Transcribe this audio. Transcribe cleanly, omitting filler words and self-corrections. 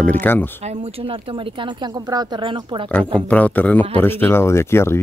Americanos. Hay muchos norteamericanos que han comprado terrenos por acá. Han comprado terrenos por este lado de aquí arriba.